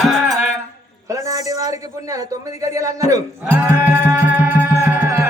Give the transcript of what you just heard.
ఫలనాటి వారికి పుణ్యాలు 9 గడియలు అన్నారు.